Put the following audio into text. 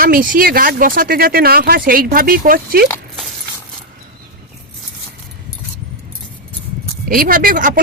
মিশিয়ে গাছ বসাতে যাতে না হয় সেইভাবেই করছি। এইভাবে।